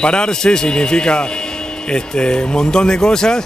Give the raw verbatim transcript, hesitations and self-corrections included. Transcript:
Pararse, significa este, un montón de cosas.